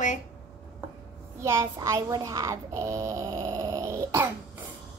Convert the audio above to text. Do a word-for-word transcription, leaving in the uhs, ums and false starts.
Yes, I would have a.